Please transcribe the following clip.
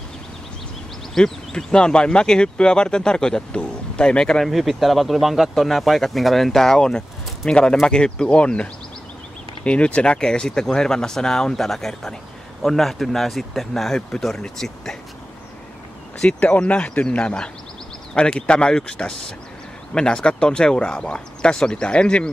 Nämä on vain mäkihyppyä varten tarkoitettu. Mutta ei meikäläinen hypit täällä, vaan tuli vaan katsoa nämä paikat, minkälainen tää on. Minkälainen mäkihyppy on. Niin nyt se näkee sitten, kun Hervannassa nämä on tällä kertaa, niin on nähty nämä sitten, nämä hyppytornit sitten. Sitten on nähty nämä. Ainakin tämä yksi tässä. Mennään kattoon seuraavaa. Tässä oli tää.